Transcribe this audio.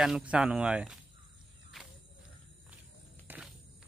क्या नुकसान हुआ है।